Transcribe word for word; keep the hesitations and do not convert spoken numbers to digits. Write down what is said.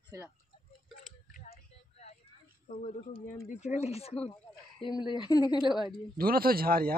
फिला। वो देखो ज्ञान दिख रहा है इसको, ये मिले नहीं मिले वाली। दोनों तो झाड़ यार।